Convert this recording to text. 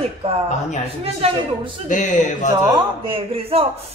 그러니까 많이 알고 계시죠. 수면장애도 올 수도 네, 있고, 그죠? 맞아요. 네, 그래서.